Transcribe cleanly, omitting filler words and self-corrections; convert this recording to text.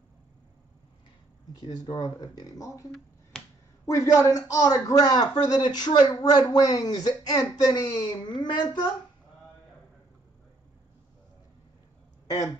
Nikita Zadorov, Evgeny Malkin. We've got an autograph for the Detroit Red Wings, Anthony Mantha.